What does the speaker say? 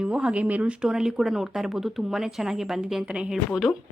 ನೀವು. ಹಾಗೆ ಮೆರೂನ್ ಸ್ಟೋನಲ್ಲಿ ಕೂಡ ನೋಡ್ತಾ ಇರ್ಬೋದು, ತುಂಬಾ ಚೆನ್ನಾಗಿ ಬಂದಿದೆ ಅಂತಲೇ ಹೇಳ್ಬೋದು.